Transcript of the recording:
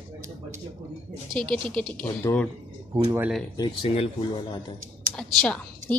ठीक है, ठीक है, ठीक है। और दो फूल वाले, एक सिंगल फूल वाला आता है। अच्छा, ये।